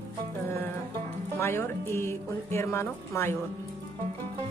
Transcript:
Mayor y un hermano mayor.